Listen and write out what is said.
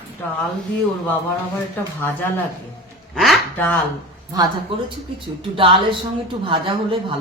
ডাল দিয়ে ওর বাবার আবার একটা ভাজা লাগে। হ্যাঁ, ডাল ভাজা করেছো কিছু? একটু ডালের সঙ্গে একটু ভাজা হলে ভালো।